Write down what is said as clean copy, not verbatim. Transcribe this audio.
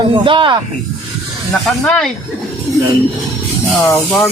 Ganda! Naka-Nike. Oh,